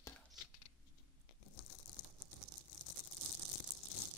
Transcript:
Teraz.